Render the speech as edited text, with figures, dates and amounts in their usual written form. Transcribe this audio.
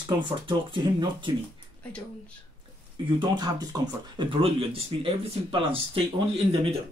Discomfort, talk to him, not to me. I don't. You don't have discomfort. Brilliant. This means everything balanced. Stay only in the middle.